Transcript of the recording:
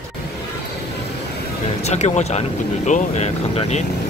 착용하지 않은 분들도 간간히.